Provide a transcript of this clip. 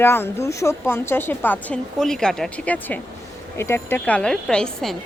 Ground 250-এ পাচ্ছেন কলিকাটা, ঠিক আছে? এটা একটা colour, price same.